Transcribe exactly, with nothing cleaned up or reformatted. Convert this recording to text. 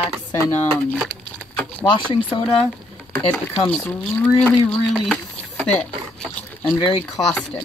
And um, washing soda, it becomes really, really thick and very caustic.